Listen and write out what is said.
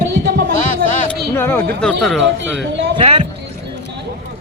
ప్రియతమ మంత్రివర్యులకి వస్తారు. సార్.